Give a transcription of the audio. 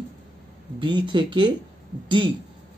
B থেকে D.